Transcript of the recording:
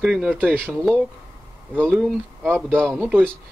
Screen Rotation Lock, Volume Up, Down. Ну, то есть